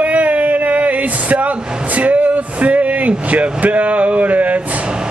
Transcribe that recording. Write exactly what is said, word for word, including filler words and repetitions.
When I stop to think about it.